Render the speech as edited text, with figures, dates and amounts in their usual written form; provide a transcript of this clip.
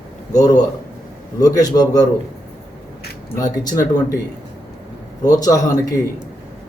గౌరవ లోకేష్ బాబు గారు నాకు ఇచ్చినటువంటి ప్రోత్సాహానికి.